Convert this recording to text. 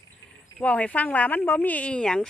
เว้าให้ฟังว่ามันบ่มีอีหยัง